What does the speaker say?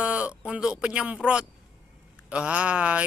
Untuk penyemprot. Wah,